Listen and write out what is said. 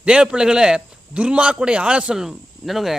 தேவ பிள்ளைகளை, துன்மார்க்குடைய ஆலோசனை என்னங்க?